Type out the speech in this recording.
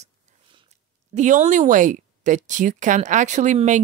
The only way that you can actually make